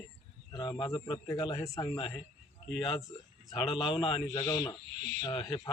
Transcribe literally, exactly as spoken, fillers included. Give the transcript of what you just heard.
तर माझं प्रत्येकाला हेच सांगणं आहे की आज झाडं लावणं आणि जगवणं अ, हे फार.